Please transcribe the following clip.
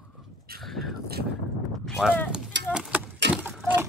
完了。